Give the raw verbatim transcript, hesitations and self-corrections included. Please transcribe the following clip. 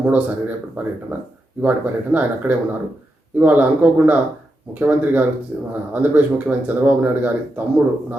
మూడోసారి రేపటి పర్యటన, ఇవాటి పర్యటన ఆయన అక్కడే ఉన్నారు. ఇవాళ అనుకోకుండా ముఖ్యమంత్రి గారు, ఆంధ్రప్రదేశ్ ముఖ్యమంత్రి చంద్రబాబు నాయుడు గారి తమ్ముడు.